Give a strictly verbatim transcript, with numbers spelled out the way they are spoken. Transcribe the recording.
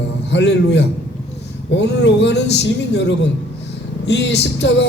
할렐루야. 오늘 오가는 시민 여러분, 이 십자가